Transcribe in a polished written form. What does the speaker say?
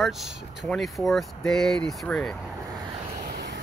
March 24th, day 83.